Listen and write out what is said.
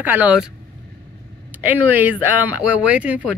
A lot. Anyways, we're waiting for